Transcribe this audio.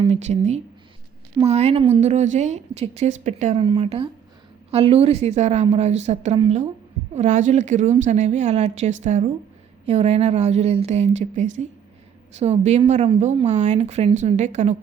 ఇచ్చింది. మా ఆయన ముందు రోజే చెక్ చేసి పెట్టారనమాట. అల్లూరి సీతారామరాజు సత్రంలో రాజులకి రూమ్స్ అనేవి అలాట్ చేస్తారు ఎవరైనా రాజులు వెళ్తే అని చెప్పేసి. సో భీమవరంలో మా ఆయనకు ఫ్రెండ్స్ ఉంటే.